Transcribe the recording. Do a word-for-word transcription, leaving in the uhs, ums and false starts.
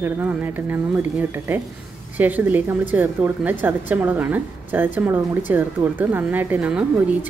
കിടന്ന് നന്നായിട്ട് തന്നെ ഒന്ന് മുരിഞ്ഞ് കിട്ടട്ടെ. ശേഷം ഇതിലേക്ക് നമ്മൾ ചേർത്ത് കൊടുക്കുന്നത് ചതച്ച മുളകാണ്. ചതച്ച മുളകും കൂടി ചേർത്ത് കൊടുത്ത് നന്നായിട്ട് തന്നെ ഒന്ന് മൊരിയിച്ച്.